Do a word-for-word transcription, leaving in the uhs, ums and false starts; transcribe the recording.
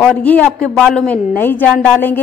और ये आपके बालों में नई जान डालेंगे।